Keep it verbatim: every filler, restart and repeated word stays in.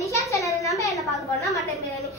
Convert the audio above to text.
Nisha channel நம்ம என்ன பார்க்க போறோம்னா மட்டன் பிரியாணி.